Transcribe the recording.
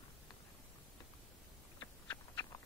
(no speech)